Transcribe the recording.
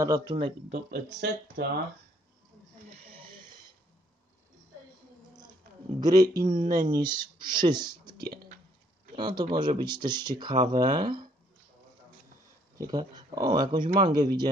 Ratunek do peceta. Gry inne niż wszystkie. No to może być też ciekawe. Ciekawe. O, jakąś mangę widziałem.